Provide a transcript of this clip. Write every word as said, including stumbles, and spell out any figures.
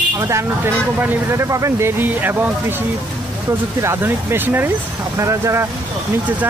আমাদের Annu training company লিমিটেডে পাবেন ডেয়ারি এবং কৃষি প্রযুক্তির আধুনিক মেশিনারিজ। আপনারা যারা নিতে চান।